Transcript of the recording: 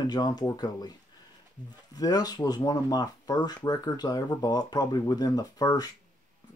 And John Forcoli. This was one of my first records I ever bought, probably within the first